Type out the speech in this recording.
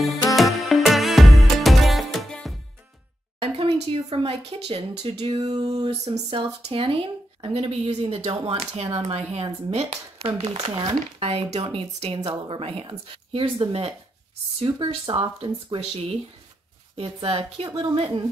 I'm coming to you from my kitchen to do some self-tanning. I'm going to be using the Don't Want Tan on My Hands mitt from Beettan. I don't need stains all over my hands. Here's the mitt. Super soft and squishy. It's a cute little mitten.